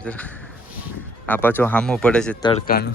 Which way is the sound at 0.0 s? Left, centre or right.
Centre.